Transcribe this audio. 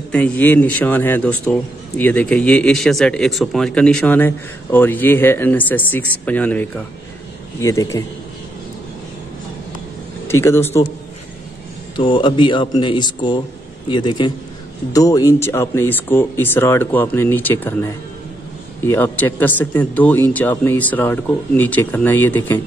सकते हैं ये निशान है दोस्तों, ये देखें ये एशिया सेट 105 का निशान है और ये है NSS 695 का, ये देखें। ठीक है दोस्तों, तो अभी आपने इसको ये देखें 2 इंच आपने इसको इस राड को आपने नीचे करना है। ये आप चेक कर सकते हैं, 2 इंच आपने इस राड को नीचे करना है, ये देखें।